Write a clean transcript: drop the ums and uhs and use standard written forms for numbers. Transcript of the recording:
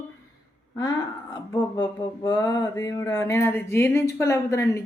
అబ్బబ్బబ్బబ్బా దేవుడా, నేను అది జీర్ణించుకోలేకపోతున్నాను.